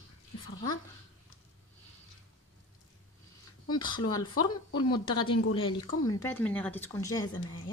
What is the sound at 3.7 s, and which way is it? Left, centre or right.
Speech, centre.